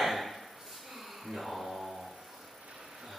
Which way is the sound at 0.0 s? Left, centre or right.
Centre.